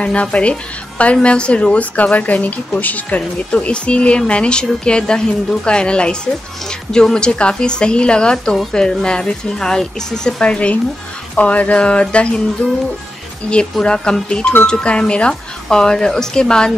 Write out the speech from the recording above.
करना पड़े, पर मैं उसे रोज़ कवर करने की कोशिश करूँगी। तो इसीलिए मैंने शुरू किया है the Hindu का एनालिसिस, जो मुझे काफ़ी सही लगा, तो फिर मैं अभी फ़िलहाल इसी से पढ़ रही हूँ। और the Hindu ये पूरा कंप्लीट हो चुका है मेरा। और उसके बाद।